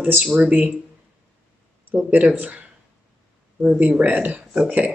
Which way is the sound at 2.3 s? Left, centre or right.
Right.